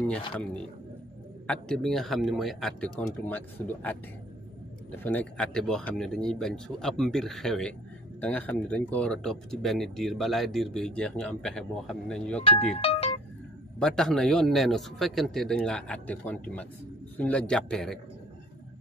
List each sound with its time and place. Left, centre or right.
1.5 s speech: centre
4.9 s speech: centre
12.4 s speech: left
13.7 s speech: centre